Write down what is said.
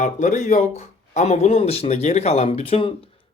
Kartları yok. Ama bunun dışında geri kalan bütün